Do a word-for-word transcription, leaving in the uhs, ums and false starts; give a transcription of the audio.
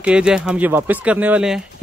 Cage है हम ये वापस करने वाले हैं।